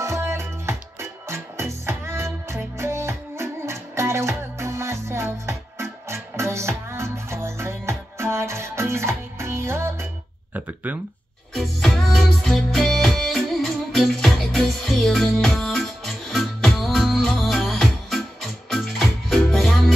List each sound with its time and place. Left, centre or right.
0.0 s music: right
10.5 s a sound: right
11.5 s music: centre